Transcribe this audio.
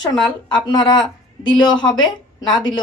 Optional, আপনারা দিলেও হবে, না দিলেও।